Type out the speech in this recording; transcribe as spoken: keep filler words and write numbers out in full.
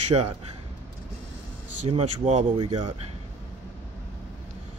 Shot. See how much wobble we got.